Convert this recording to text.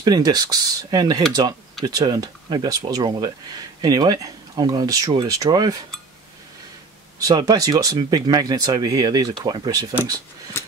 Spinning discs, and the heads aren't returned. Maybe that's what's wrong with it. Anyway, I'm going to destroy this drive. So I've basically got some big magnets over here. These are quite impressive things.